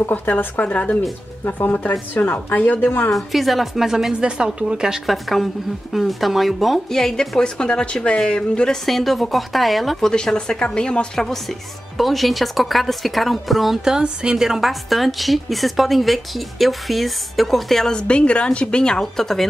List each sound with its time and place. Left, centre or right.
0.1 s a woman's voice: left
0.7 s a woman's voice: left
1.4 s a woman's voice: left
2.8 s a woman's voice: left
3.1 s a woman's voice: centre
4.2 s a woman's voice: centre
5.0 s a woman's voice: centre
12.0 s a woman's voice: centre
13.8 s a woman's voice: centre
17.9 s a woman's voice: left